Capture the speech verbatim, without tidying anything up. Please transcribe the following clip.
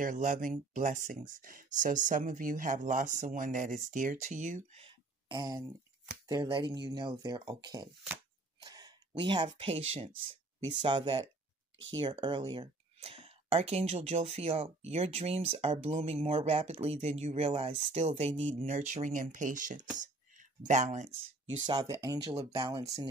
Their loving blessings. So some of you have lost someone that is dear to you, and they're letting you know they're okay. We have patience. We saw that here earlier. Archangel Jophiel, your dreams are blooming more rapidly than you realize. Still, they need nurturing and patience. Balance. You saw the angel of balance in